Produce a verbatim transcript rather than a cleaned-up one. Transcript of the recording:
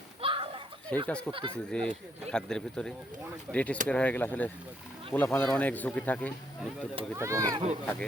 সেই কাজ করতেছি যে খাদ্যের ভিতরে ডেট এক্সপায়ার হয়ে গেলে আসলে পোলাপানের অনেক ঝুঁকি থাকে, মৃত্যুর ঝুঁকি থাকে, অনেক থাকে।